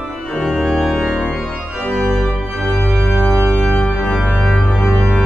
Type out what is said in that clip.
(no speech)